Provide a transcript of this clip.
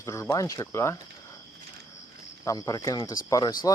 Дружбанчику, да? Там перекинутись парою слов.